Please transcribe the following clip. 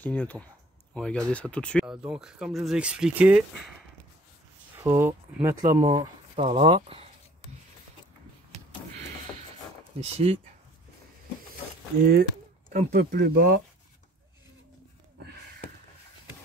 Clignotant. On va regarder ça tout de suite. Donc, comme je vous ai expliqué, faut mettre la main par là, ici, et un peu plus bas.